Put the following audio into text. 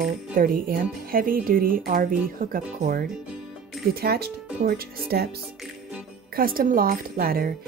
30 amp heavy-duty RV hookup cord, detached porch steps, custom loft ladder,